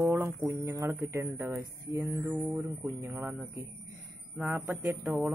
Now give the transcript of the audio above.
കുഞ്ഞുങ്ങൾ കിട്ടുന്നുണ്ട് ഗൈസ്. എന്തോരം കുഞ്ഞുങ്ങളാന്ന് നോക്കി, 48ഓളം.